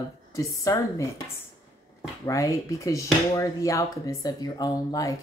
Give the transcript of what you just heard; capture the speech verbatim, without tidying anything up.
Discernment, right? Because you're the alchemist of your own life.